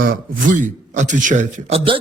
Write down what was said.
Вы отвечаете. Отдайте.